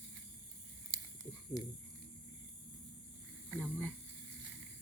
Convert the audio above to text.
โอ้โห ยังไง